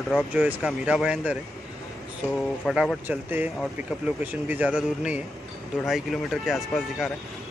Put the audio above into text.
Drop जो है इसका मीरा भायंदर है। सो फटाफट चलते हैं और पिकअप लोकेशन भी ज़्यादा दूर नहीं है, 2-2.5 किलोमीटर के आसपास दिखा रहा है।